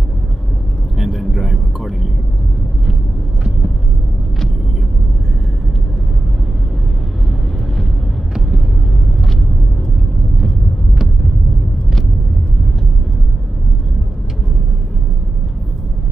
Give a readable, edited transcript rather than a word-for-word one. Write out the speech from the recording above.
And then drive accordingly. Yep.